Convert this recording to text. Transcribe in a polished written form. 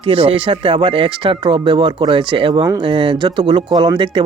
সেই সাথে আবার এক্সট্রা টপ ব্যবহার করা হয়েছে এবং যতগুলো কলম দেখতে।